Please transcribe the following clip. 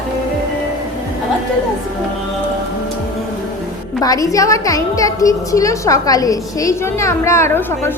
আবার চলে আসবো। বাড়ি যাওয়ার টাইমটা ঠিক ছিল সকালে, সেই জন্য আমরা আরও সকাল।